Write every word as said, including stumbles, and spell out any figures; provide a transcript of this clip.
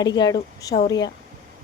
అడిగాడు శౌర్య.